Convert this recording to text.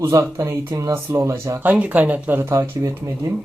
Uzaktan eğitim nasıl olacak? Hangi kaynakları takip etmeliyim?